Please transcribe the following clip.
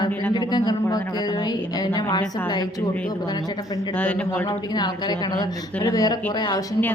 Print എടുക്കാൻ കയറുമ്പോൾ കയറി ഞാൻ വാട്സപ്പിൽ അയച്ചു കൊടുത്തു. അപ്പോൾ തന്നെ ചേട്ടൻ പ്രിന്റ് എടുത്തു തന്നു. നമ്മളവിടെ ഇരിക്കുന്ന ആൾക്കാരെ കാണാതെ അവർ വേറെ കുറേ ആവശ്യങ്ങൾ.